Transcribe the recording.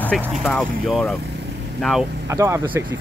€60,000. Now, I don't have the 60.